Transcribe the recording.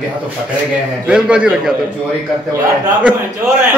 तो पकड़े गए हैं। बिल्कुल जी, रखा तो चोरी करते हुए। यार डाकू हैं, चोर हैं।